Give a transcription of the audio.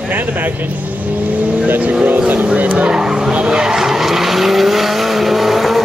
Tandem action. Got two girls on the.